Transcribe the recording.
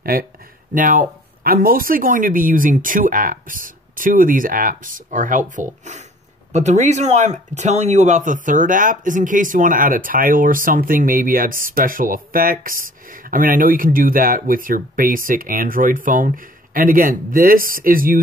Now, I'm mostly going to be using two apps. Two of these apps are helpful. But the reason why I'm telling you about the third app is in case you want to add a title or something, maybe add special effects. I mean, I know you can do that with your basic Android phone. And again, this is used.